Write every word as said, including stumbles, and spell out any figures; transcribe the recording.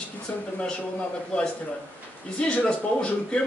Центр нашего нанокластера. И здесь же расположен кэмп.